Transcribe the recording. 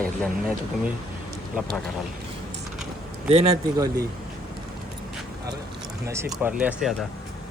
घेतल्या नाही तर तुम्ही लफडा कराल. दे ना ती गोली. अरे, नशीब पडले असते आता.